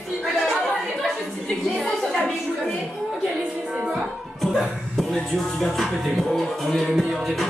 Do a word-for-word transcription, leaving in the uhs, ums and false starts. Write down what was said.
Laissez, j'ai jamais goûté. Ok, laissez, laissez. On est Dieu qui vient tout péter gros. On est le meilleur des.